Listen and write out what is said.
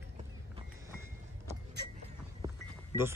दोस्तों।